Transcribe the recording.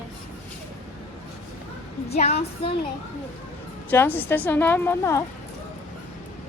Cansın Nehri. Cansu, istersen onu alma, onu al.